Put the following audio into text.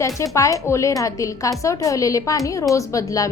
त्याचे पाय ओले राहतील. कासव ठेवलेले पाणी रोज बदलावे.